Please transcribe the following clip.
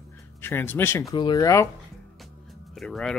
Transmission cooler out. Put it right